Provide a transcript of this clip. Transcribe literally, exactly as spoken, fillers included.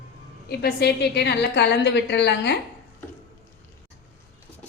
இப்போ சேர்த்திட்டு நல்லா கலந்து விட்டுறலாங்க.